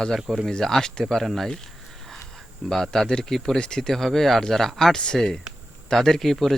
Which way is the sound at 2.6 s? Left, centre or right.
Centre.